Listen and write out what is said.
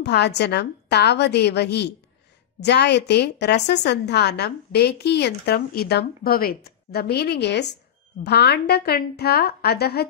Bhajanam Tavadevahi Jayate Rasasandhanam Deki Yantram Idam Bhavet. The meaning is Bhandakantha Adaha.